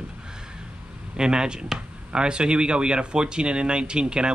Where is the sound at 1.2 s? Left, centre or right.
Centre.